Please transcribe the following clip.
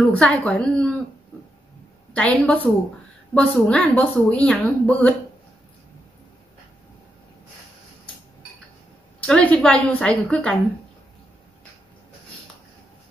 ลูกชายข่อยมันใจมันบ่สู้ บ่สู้งาน บ่สู้อีหยัง บ่อึด ก็เลยคิดว่าอยู่ไสก็คือกัน